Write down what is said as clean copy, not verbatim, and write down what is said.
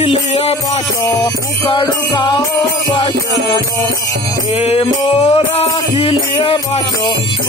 लिए बासो कुकड़ू काओ बासो ए मोरा खिलिए बासो।